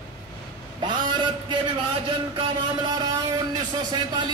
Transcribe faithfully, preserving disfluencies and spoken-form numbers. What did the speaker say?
भारत के विभाजन का मामला रहा उन्नीस सौ सैंतालीस।